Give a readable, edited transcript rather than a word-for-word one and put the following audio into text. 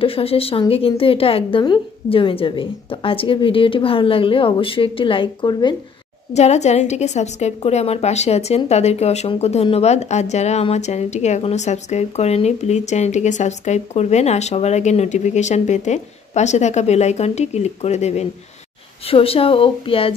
সসের সঙ্গে কিন্তু এটা একদমই জমে যাবে। তো আজকের ভিডিওটি ভালো লাগলে অবশ্যই একটি লাইক করবেন। যারা চ্যানেলটিকে সাবস্ক্রাইব করে আমার পাশে আছেন তাদেরকে অসংখ্য ধন্যবাদ। আর যারা আমার চ্যানেলটিকে এখনও সাবস্ক্রাইব করেননি, প্লিজ চ্যানেলটিকে সাবস্ক্রাইব করবেন আর সবার আগে নোটিফিকেশান পেতে পাশে থাকা বেল আইকনটি ক্লিক করে দেবেন। শসা ও পেঁয়াজ।